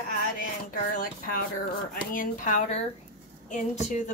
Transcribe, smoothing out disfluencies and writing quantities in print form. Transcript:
Add in garlic powder or onion powder into the